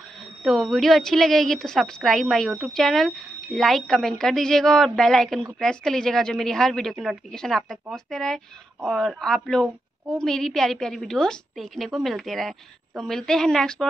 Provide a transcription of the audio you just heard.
तो वीडियो अच्छी लगेगी तो subscribe my YouTube channel, like comment कर दीजिएगा और बेल आइकन को प्रेस कर लीजिएगा जो मेरी हर वीडियो की नोटिफिकेशन आप तक पहुंचते रहे और आप लोगों को मेरी प्यारी प्यारी वीडियोस देखने को मिलते रहे। तो मिलते हैं नेक्स्ट।